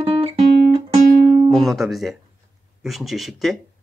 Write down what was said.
Бұл нота бізде үшінші ішекте.